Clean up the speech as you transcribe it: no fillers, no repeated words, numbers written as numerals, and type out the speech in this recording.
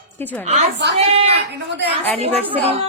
কিছু হয় না। অ্যানিভার্সারি।